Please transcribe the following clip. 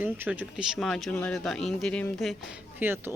Çocuk diş macunları da indirimde. Fiyatı.